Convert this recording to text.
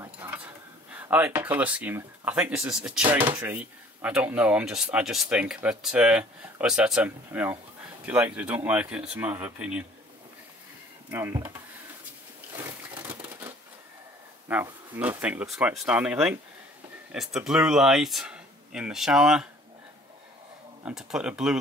Like that. I like the colour scheme. I think this is a cherry tree. I don't know. I just think, but obviously that's you know, if you like it or don't like it, it's a matter of opinion. Now, another thing that looks quite outstanding, I think, is the blue light in the shower. And to put a blue